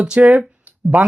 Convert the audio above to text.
হচ্ছে।